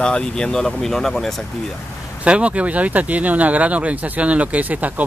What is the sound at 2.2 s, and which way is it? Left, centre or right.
Speech, right.